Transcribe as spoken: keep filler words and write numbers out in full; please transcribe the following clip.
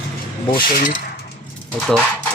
Bushing. Ito.